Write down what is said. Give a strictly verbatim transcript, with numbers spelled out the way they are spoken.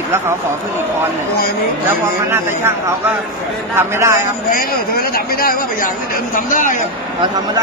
แล้วเขาขอขึ้นอีกปอนด์หนึ่งแล้วพอมาหน้าตาชั่งเขาก็ทำไม่ได้ครับ เออทำไมเราทำไม่ได้ว่าไปอย่างนี้เดี๋ยวมันทำได้อะ เราทำไม่ได้